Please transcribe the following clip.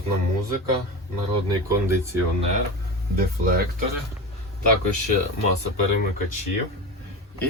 Музика, народний кондиціонер, дефлектори, також ще маса перемикачів. І